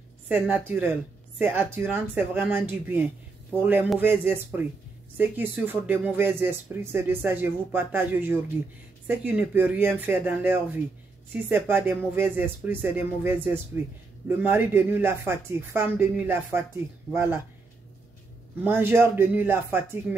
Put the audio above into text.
C'est naturel, c'est attirant, c'est vraiment du bien pour les mauvais esprits. Ceux qui souffrent de mauvais esprits, c'est de ça que je vous partage aujourd'hui. Ceux qui ne peuvent rien faire dans leur vie. Si ce n'est pas des mauvais esprits, c'est des mauvais esprits. Le mari de nuit, la fatigue. Femme de nuit, la fatigue. Voilà. Mangeur de nuit, la fatigue.